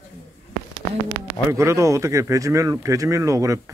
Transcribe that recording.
아이고. 아니, 그래도 어떻게 베지밀로 그래.